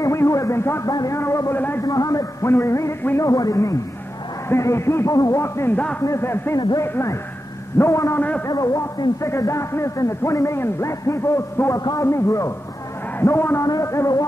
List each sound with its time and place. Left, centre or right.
0.0 s music: left
0.8 s a man's voice: left
1.2 s a man's voice: left
1.8 s a man's voice: left
5.4 s a man's voice: left
8.5 s a man's voice: left
13.7 s a man's voice: left